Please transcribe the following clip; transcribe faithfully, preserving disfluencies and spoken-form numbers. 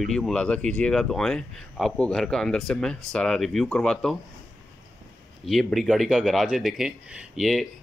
Video मुलाहिज़ा कीजिएगा। तो आएँ, आपको घर का अंदर से मैं सारा रिव्यू करवाता हूँ। ये बड़ी गाड़ी का गराज है, देखें ये।